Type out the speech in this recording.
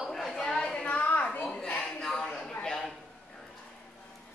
Uống rồi chơi cho no đi. Uống no rồi mới chơi.